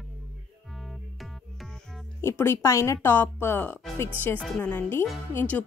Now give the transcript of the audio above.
ఇప్పుడు ఈ పైన టాప్ ఫిక్స్ చేస్తున్నానండి. నేను.